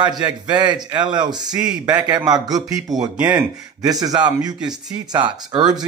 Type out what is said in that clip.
Project Veg LLC, back at my good people again. This is our Mucus Teatox, herbs